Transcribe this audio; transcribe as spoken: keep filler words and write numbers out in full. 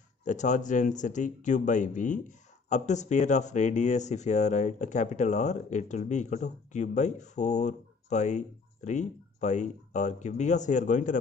The charge density Q by V up to sphere of radius, if you are write a capital R, it will be equal to Q by four pi three pi r cube, because we are going to